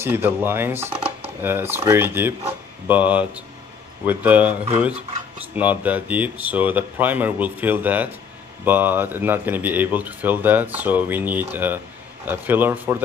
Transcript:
See the lines, it's very deep, but with the hood it's not that deep, so the primer will fill that, but it's not going to be able to fill that, so we need a filler for that.